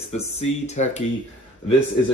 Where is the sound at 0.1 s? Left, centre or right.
Left.